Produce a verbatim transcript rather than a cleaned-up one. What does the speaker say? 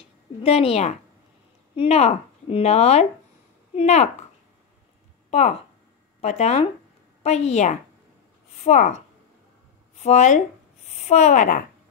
धनिया। न नल, नख। प पतंग, पहिया। फ फल, फवारा।